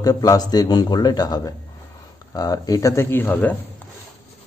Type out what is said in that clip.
Plus দিয়ে গুণ করলে এটা হবে। আর এটাতে কি হবে?